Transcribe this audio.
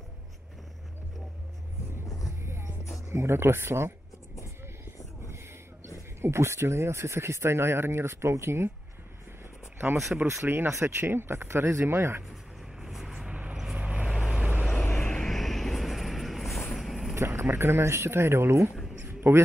Voda klesla. Upustili, asi se chystají na jarní rozploutí. Tam se bruslí na seči, tak tady zima je. Tak, mrkneme ještě tady dolů.